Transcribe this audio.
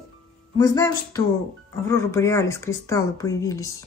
Мы знаем, что Аврора Бореалис кристаллы появились.